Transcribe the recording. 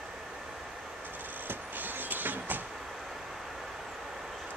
(no speech)